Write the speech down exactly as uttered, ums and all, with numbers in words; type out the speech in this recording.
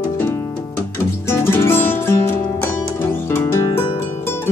(no speech)